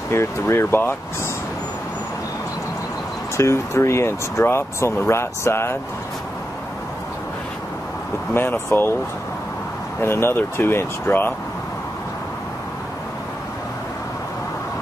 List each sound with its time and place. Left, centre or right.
0.1 s speech: left
3.3 s speech: left
8.3 s speech: left
10.0 s speech: left